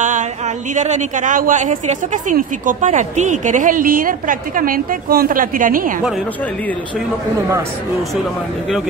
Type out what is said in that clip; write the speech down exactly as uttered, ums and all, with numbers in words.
Al líder de Nicaragua, es decir, ¿eso qué significó para ti, que eres el líder prácticamente contra la tiranía? Bueno, yo no soy el líder, yo soy uno, uno más, yo soy uno más. Yo creo que